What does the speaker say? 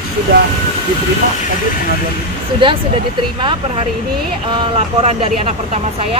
Sudah diterima tadi pengaduan itu? Sudah diterima per hari ini laporan dari anak pertama saya.